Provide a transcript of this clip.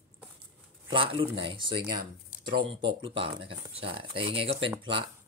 พระรุ่นไหนสวยงามตรงปกหรือเปล่านะครับใช่แต่ยังไงก็เป็นพระ